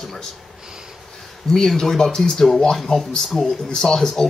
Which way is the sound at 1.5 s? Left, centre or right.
Centre.